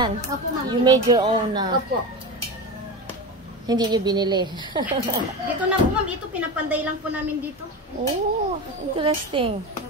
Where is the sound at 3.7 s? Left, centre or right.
Centre.